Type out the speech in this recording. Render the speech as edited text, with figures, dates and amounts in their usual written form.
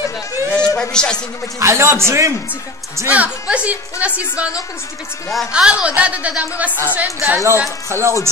Я же пообещал, не материться. Алло, Джим! Тихо. Джим! А, подожди, у нас есть звонок, подождите 5 секунд. Да? Алло, да, мы вас слушаем, да. Hello, да. Hello.